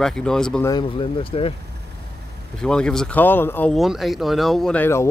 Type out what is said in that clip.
Recognisable name of Linders there. If you want to give us a call on 01 890 1801.